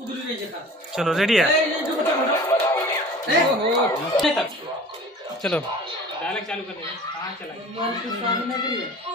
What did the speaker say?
चलो रेडी है, चलो डायलॉग चालू कर देंगे। कहाँ चला गया?